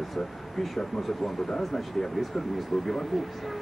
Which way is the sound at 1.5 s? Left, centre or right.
Centre.